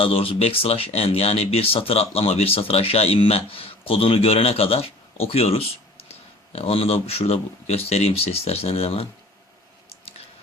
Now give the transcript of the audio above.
Doğrusu backslash n, yani bir satır atlama, bir satır aşağı inme kodunu görene kadar okuyoruz. Onu da şurada göstereyim size isterseniz hemen.